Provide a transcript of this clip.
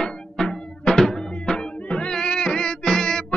(no speech)